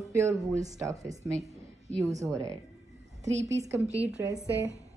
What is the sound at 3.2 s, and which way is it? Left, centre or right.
A woman's voice, centre.